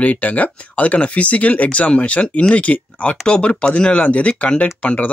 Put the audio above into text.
வெளியிட்டாங்க. அதுக்கான physical examination இன்னைக்கு அக்டோபர் 17ஆம் தேதி கண்டக்ட் பண்ணுறதா.